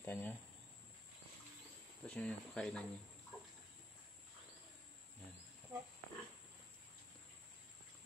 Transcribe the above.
Kita niya. Tapos yun yung kainan niya. Yan.